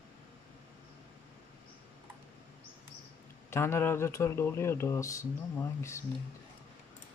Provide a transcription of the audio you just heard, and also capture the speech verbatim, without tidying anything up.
Bir tane radyatör de oluyordu aslında ama hangisindeydi?